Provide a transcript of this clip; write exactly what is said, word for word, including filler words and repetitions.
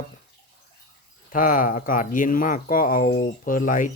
ถ้าอากาศเย็นมากก็เอาเพอร์ไลท์